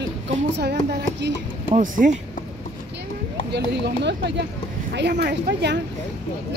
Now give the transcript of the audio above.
¿Cómo sabe andar aquí? Oh, sí. Yo le digo, no es para allá. Ay, mamá, es para allá.